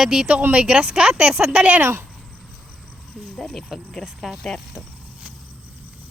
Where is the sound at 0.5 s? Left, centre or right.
Right.